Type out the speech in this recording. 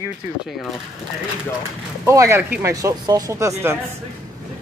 YouTube channel. There you go. Oh, I gotta keep my social distance.